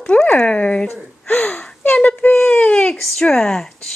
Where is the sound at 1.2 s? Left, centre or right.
Left.